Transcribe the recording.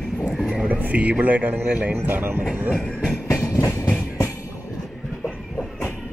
അവിടെ ഫീബിളായിട്ടാണെങ്കിൽ ലൈൻ കാണാൻ പറ്റുന്നത്.